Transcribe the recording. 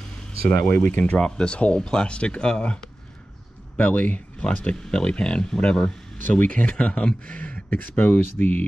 So that way we can drop this whole plastic belly pan, whatever, so we can expose the